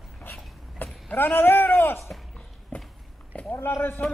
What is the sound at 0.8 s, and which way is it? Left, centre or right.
Vehicle, left.